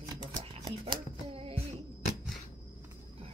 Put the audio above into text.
Libra for happy birthday.